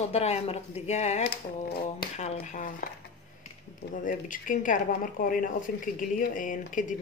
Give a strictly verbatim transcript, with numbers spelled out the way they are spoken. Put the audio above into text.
Daraya maraq digaag oo maxaa la dhahaa budada chickenka rabaa marka hore inaan ovenka geliyo kadib.